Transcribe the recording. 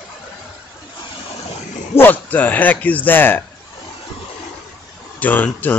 What the heck is that? Dun dun.